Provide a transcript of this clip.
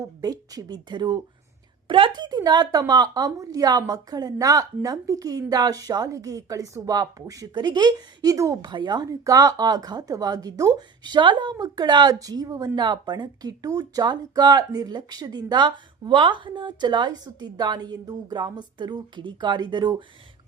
ಬೆಚ್ಚಿ ಬಿದ್ದರು. ಪ್ರತಿದಿನ ತಮ್ಮ ಅಮೂಲ್ಯ ಮಕ್ಕಳನ್ನ ನಂಬಿಕೆಯಿಂದ ಶಾಲೆಗೆ ಕಳಿಸುವ ಪೋಷಕರಿಗೆ ಇದು ಭಯಾನಕ ಆಘಾತವಾಗಿದ್ದು, ಶಾಲಾ ಮಕ್ಕಳ ಜೀವವನ್ನ ಪಣಕ್ಕಿಟ್ಟು ಚಾಲಕ ನಿರ್ಲಕ್ಷ್ಯದಿಂದ ವಾಹನ ಚಲಾಯಿಸುತ್ತಿದ್ದಾನೆ ಎಂದು ಗ್ರಾಮಸ್ಥರು ಕಿಡಿಕಾರಿದರು.